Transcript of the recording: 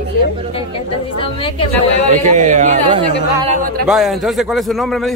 Es que, bueno. Vaya, entonces, ¿cuál es su nombre? Me dijo.